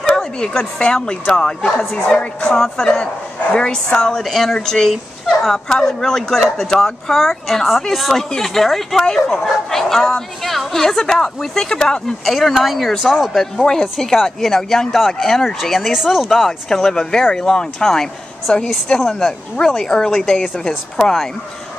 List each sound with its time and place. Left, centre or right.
0.0 s a sound: centre
0.9 s speech: centre
3.5 s speech: centre
4.1 s speech: centre
4.6 s speech: centre
4.8 s dog: centre
5.7 s speech: centre
12.3 s speech: centre
13.3 s a woman's voice: centre
18.9 s speech: centre